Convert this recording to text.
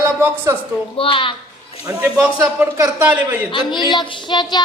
Box असतो. Box. आणि ते बॉक्स आपण करता आले पाहिजे. जर आणि लक्षाच्या.